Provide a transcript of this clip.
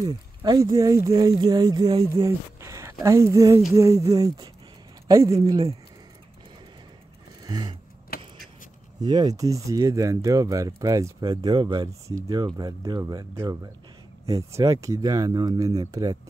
Ajde, ajde, ajde, ajde, ajde, ajde. Ajde, ajde, ajde, ajde. Ajde, Mile. Joj, ti si jedan dobar pas, pa dobar si, dobar, dobar, dobar. E, svaki dan on mene prati.